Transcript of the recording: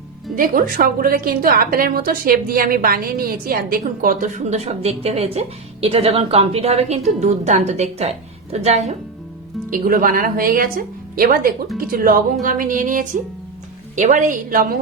দেখুন সবগুলোকে কিন্তু আপেলের মতো শেপ দিয়ে আমি বানিয়ে নিয়েছি। আর দেখুন কত সুন্দর সব দেখতে হয়েছে। এটা যখন কমপ্লিট হবে কিন্তু দুর্দান্ত দেখতে হয়। তো যাই হোক, এগুলো বানানো হয়ে গেছে। এবার দেখুন কিছু লবঙ্গ আমি নিয়ে নিয়েছি। এবার এই লবঙ্গ।